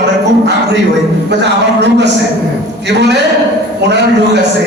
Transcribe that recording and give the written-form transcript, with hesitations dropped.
আমরা খুব আগ্রহী হই, আমার লোক আছে, কি বলে ওনার লোক আছে।